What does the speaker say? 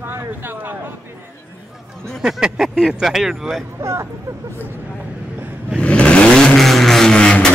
You tired, Black?